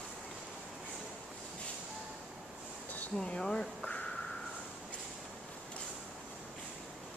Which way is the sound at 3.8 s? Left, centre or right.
Left.